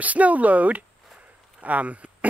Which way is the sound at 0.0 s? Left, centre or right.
Right.